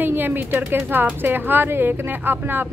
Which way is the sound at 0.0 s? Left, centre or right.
Right.